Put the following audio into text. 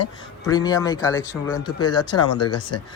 Premium এই কালেকশনগুলো কিন্তু পেয়ে যাচ্ছেন আমাদের কাছে।